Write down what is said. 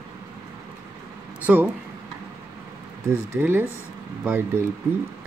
So this del S by del P.